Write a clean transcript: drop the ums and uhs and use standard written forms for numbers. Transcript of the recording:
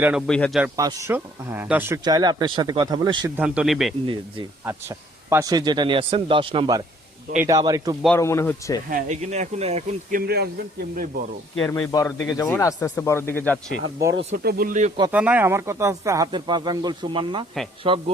92,500। হ্যাঁ। দর্শক চাইলে আপনার সাথে কথা বলে সিদ্ধান্ত নিবে। জি। আচ্ছা, পাশে যেটা নিয়ে আসছেন 10 নম্বর, এটা আবার একটু বড় মনে হচ্ছে। হ্যাঁ, এখানে এখন এখন কেমরে আসবেন, কেমরে বড়। কেরমেই বড়র দিকে যেমন আস্তে আস্তে বড় দিকে যাচ্ছি। আর বড় ছোট বললে কথা নাই, আমার কথা হচ্ছে হাতের পাঁচ আঙ্গুল সমান না। হ্যাঁ। সব।